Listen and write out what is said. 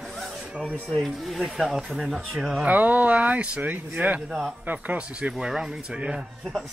Obviously, you lift that up and then that's your... Oh, I see. Yeah. That. Of course, it's the other way around, isn't it? Yeah.